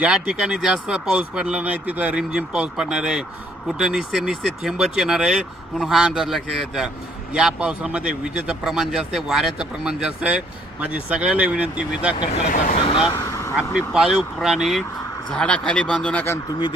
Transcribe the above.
ज्या ठिकाणी जास्त पाऊस पडला नाही तिथं रिमझिम पाऊस पडणार आहे, कुठं निस्ते निस्ते थेंबच येणार आहे. म्हणून हा अंदाज लक्षात घ्यायचा. या पावसामध्ये विजेचं प्रमाण जास्त आहे, वाऱ्याचं प्रमाण जास्त आहे. माझी सगळ्याला विनंती, विजा कडकडत असताना आपली पाळीव प्राणी झाडाखाली बांधू नका आणि तुम्ही.